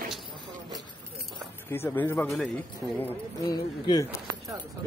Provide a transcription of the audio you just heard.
Fiquei sabendo de bagulho aí. O quê?